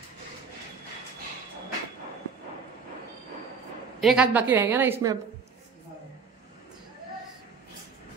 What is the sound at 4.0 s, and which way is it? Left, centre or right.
A woman's voice, centre.